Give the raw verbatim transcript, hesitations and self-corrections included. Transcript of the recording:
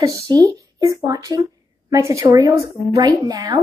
Because she is watching my tutorials right now.